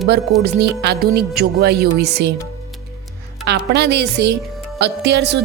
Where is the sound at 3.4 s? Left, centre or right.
Right.